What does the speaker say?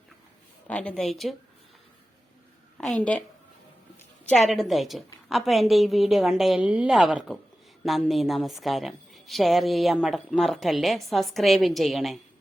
പാൻറ്റും തയ്ച്ചു, അതിന്റെ ചരടും തയ്ച്ചു. അപ്പോൾ എന്റെ ഈ വീഡിയോ കണ്ട എല്ലാവർക്കും നന്ദി, നമസ്കാരം. ഷെയർ ചെയ്യാൻ മറക്കല്ലേ, സബ്സ്ക്രൈബും ചെയ്യണേ.